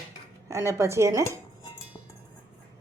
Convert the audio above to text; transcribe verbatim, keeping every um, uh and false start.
અને પછી એને.